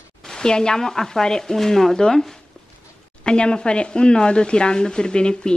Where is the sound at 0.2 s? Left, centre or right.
Centre.